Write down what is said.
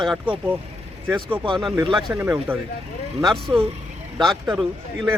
కట్టుకోపో, చేసుకోపో అన్న నిర్లక్ష్యంగానే ఉంటుంది. Nurse, doctor వీళ్ళు.